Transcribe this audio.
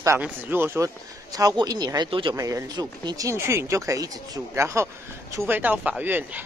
房子如果说超过一年还是多久没人住，你进去你就可以一直住，然后除非到法院。